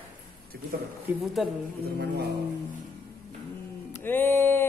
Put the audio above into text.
Diputer. Diputer. Diputer manual.